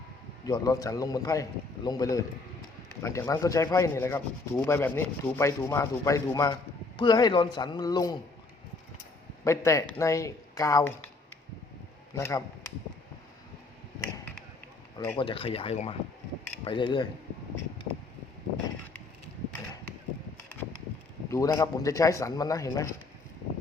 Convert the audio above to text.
หยอดลอนสันลงบนไพ่ลงไปเลย หลังจากนั้นก็ใช้ไพ่นี่แหละครับ ถูไปแบบนี้ ถูไปถูมาถูไปถูมา เพื่อให้ลอนสันมันลง ไปแตะในกาว นะครับ เราก็จะขยายออกมา ไปเรื่อยๆ ดูนะครับ ผมจะใช้สันมันนะเห็นไหม